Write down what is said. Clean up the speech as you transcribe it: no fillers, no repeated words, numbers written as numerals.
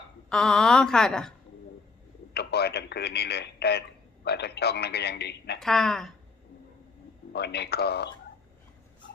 อ๋อค่ะจ้ะ จะปล่อยทั้งคืนนี้เลยได้ไปสักช่องนึงก็ยังดีนะ ค่ะ วันนี้ก็